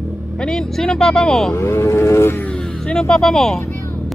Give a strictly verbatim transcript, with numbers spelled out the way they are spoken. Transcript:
Kanin, sinong papa mo? Sinong papa mo?